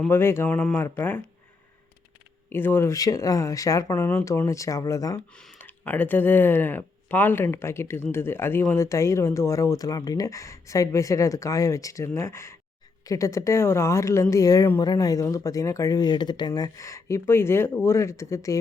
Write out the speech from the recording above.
ரொம்பவே கவனமாக இருப்பேன். இது ஒரு விஷயம் ஷேர் பண்ணணும்னு தோணுச்சு, அவ்வளோதான். அடுத்தது பால் 2 பாக்கெட் இருந்தது, அதையும் வந்து தயிர் வந்து உர ஊற்றலாம் அப்படின்னு side by side அது காய வச்சுட்டு இருந்தேன். கிட்டத்தட்ட ஒரு 6லேருந்து 7 முறை நான் இதை வந்து பார்த்திங்கன்னா கழுவி எடுத்துட்டேங்க. இப்போ இது ஊறுறதுக்கு.